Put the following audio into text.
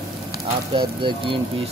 After the green peas.